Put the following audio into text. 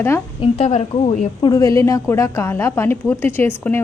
కదా. ఇంతవరకు ఎప్పుడు వెళ్ళినా కూడా కాలా పని పూర్తి చేసుకునే.